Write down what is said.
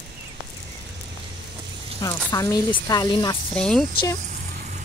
A família está ali na frente.